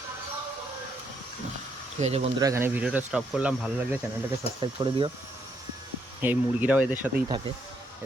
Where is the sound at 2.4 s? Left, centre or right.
Centre.